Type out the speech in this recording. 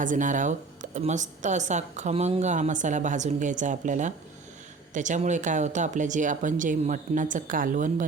भाजणार आहोत. मस्त असा खमंग हा मसाला भाजून घ्यायचा आहे आपल्याला. त्याच्यामुळे काय होतं, आपल्या जे आपण जे मटणाचं कालवण.